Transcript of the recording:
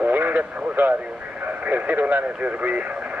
Wind at Rosario, 090 degrees.